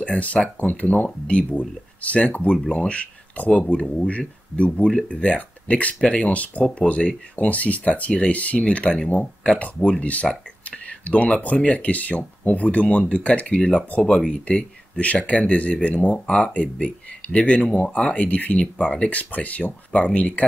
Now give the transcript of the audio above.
Un sac contenant 10 boules, 5 boules blanches, 3 boules rouges, 2 boules vertes. L'expérience proposée consiste à tirer simultanément 4 boules du sac. Dans la première question, on vous demande de calculer la probabilité de chacun des événements A et B. L'événement A est défini par l'expression parmi les